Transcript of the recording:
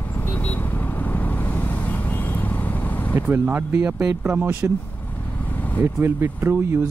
It will not be a paid promotion. It will be true.